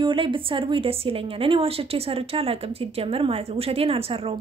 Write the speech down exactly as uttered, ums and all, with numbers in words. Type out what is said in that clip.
ላይ ብትሰድቡኝ ደስ ይለኛል። እኔ ዋሽቼ ሰርቼ አላቅም ሲጀመር ማለት ነው። ውሸቴን አልሰራውም።